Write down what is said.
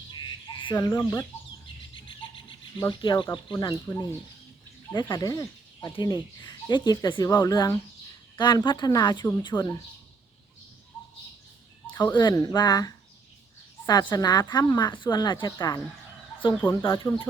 ส่วนรวมเบิด บ่เกี่ยวกับผู้นั้นผู้นี้ เด้อค่ะเด้อบัดที่นี้ยายจิตก็สิเว้าเรื่อง การพัฒนาชุมชน เขาเอิ้นว่า ศาสนาธรรมะส่วนราชการ ส่งผลต่อชุมชน